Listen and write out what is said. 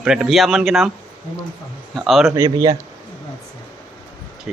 भैया, आप मन के नाम? हेमंत साहू। और ये भैया?